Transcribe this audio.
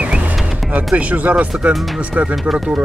А те, що зараз така низька температура.